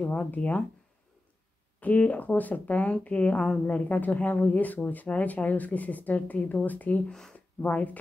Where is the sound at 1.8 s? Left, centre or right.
Left.